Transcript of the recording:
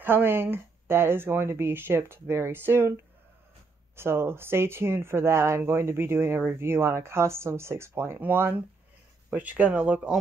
Coming. That is going to be shipped very soon. So stay tuned for that. I'm going to be doing a review on a custom 6.1, which is going to look